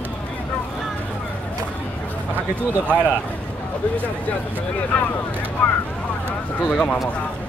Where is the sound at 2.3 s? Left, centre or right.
Right.